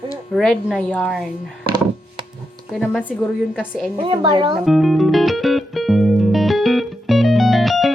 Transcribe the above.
Red na yarn. Kaya naman siguro yun kasi anything red na.